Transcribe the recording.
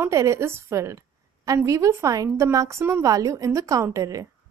Count array is filled, and we will find the maximum value in the count array.